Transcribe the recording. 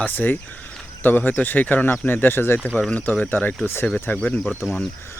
আছেই। তবে হয়তো সেই কারণে আপনি দেশে যাইতে পারবেন না, তবে তারা একটু সেভে থাকবেন। বর্তমান।